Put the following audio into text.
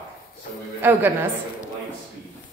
So we would Oh, goodness. Like at the light speed.